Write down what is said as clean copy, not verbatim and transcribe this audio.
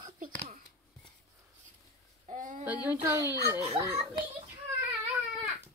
But you enjoy.